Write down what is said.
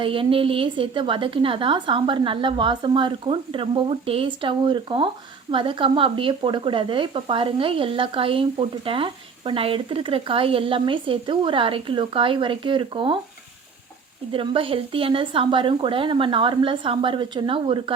எண்ணெயிலேயே சேர்த்து வதக்கினா தான் சாம்பார் நல்லா வாசமாக இருக்கும், ரொம்பவும் டேஸ்ட்டாகவும் இருக்கும். வதக்காமல் அப்படியே போடக்கூடாது. இப்போ பாருங்கள், எல்லா காயையும் போட்டுட்டேன். இப்போ நான் எடுத்துருக்கிற காய் எல்லாமே சேர்த்து ஒரு அரை கிலோ காய் வரைக்கும் இருக்கும். இது ரொம்ப ஹெல்த்தியான சாம்பாரும் கூட. நம்ம நார்மலாக சாம்பார் வச்சோன்னா ஒரு காய்.